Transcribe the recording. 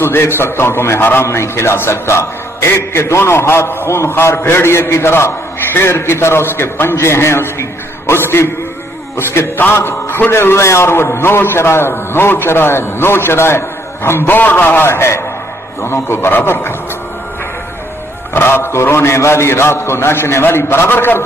देख सकता हूं, तुम्हें हराम नहीं खिला सकता। एक के दोनों हाथ खूनखार भेड़िए की तरह, शेर की तरह उसके पंजे हैं, उसके दांत खुले हुए हैं और वो नोच रहा है, नोच रहा है, नोच रहा है, भंबोड़ रहा है। दोनों को बराबर कर दो। रात को रोने वाली, रात को नाचने वाली बराबर कर दो।